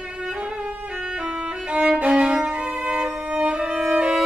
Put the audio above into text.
(no speech)